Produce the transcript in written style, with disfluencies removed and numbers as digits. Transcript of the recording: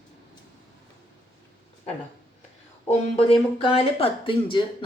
കണ്ടോ, 9.75 10 ഇഞ്ച്.